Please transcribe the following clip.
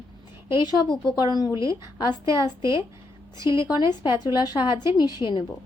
এই সব উপকরণগুলি আস্তে আস্তে সিলিকনের স্প্যাচুলার সাহায্যে মিশিয়ে নেব।